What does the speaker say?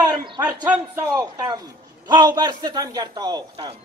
پرچم ساختم تا بر ستمگر تاختم.